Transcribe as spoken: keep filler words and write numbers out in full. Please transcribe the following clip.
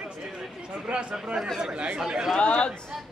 Sarfaraz, Sarfaraz.